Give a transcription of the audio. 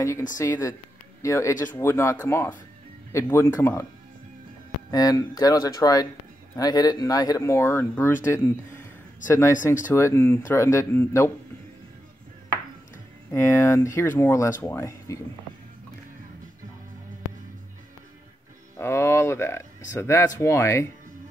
And you can see that, you know, it just would not come off. It wouldn't come out. And God knows I tried, and I hit it, and I hit it more, and bruised it, and said nice things to it, and threatened it, and nope. And here's more or less why, if you can. All of that. So that's why.